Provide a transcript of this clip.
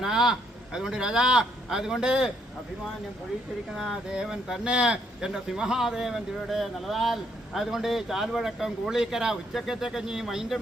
അതുകൊണ്ട് രാജാ, അതുകൊണ്ട് അഭിമാനം പൊഴിച്ചിരിക്കുന്ന ദേവൻ തന്നെ എന്റെ സിംഹാദേവൻ തിരുവിടെ നല്ലതാൽ. അതുകൊണ്ട് ചാൽവഴക്കം കോളിക്കര ഉച്ചക്കത്തെ കഞ്ഞി മൈൻഡ്.